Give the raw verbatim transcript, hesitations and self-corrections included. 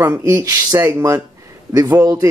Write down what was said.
From each segment, the voltage.